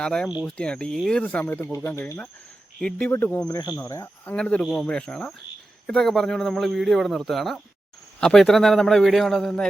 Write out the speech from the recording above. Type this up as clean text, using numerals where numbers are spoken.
ആദായം ബൂസ്റ്റ് ചെയ്യാനായിട്ട് ഏത് സമയത്തും കൊടുക്കാൻ കഴിയുന്ന ഇടിവെട്ട് കോമ്പിനേഷൻ എന്ന് പറയാം. അങ്ങനത്തെ ഒരു കോമ്പിനേഷനാണ്. ഇതൊക്കെ പറഞ്ഞുകൊണ്ട് നമ്മൾ വീഡിയോ ഇവിടെ നിർത്തുകയാണ്. അപ്പോൾ ഇത്രയും നേരം നമ്മുടെ വീഡിയോ കണ്ടു നിന്ന.